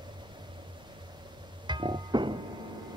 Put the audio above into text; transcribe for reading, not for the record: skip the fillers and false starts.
(no speech)